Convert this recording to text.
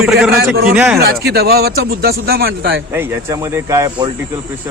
प्रकरणाचे किन्या आहे. राजकीय दबावाचा मुद्दा सुद्धा मांडताय. नाही, याच्यामध्ये काय पॉलिटिकल प्रेशर.